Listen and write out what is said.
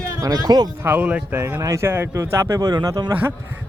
মানে খুব ফাউল একটা, এখানে আইসা একটু চাপে পড়ো না তোমরা।